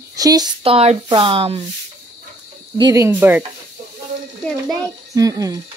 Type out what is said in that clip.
She started from giving birth. The bed.